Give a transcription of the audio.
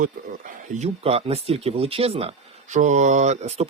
От юбка настільки величезна, що 100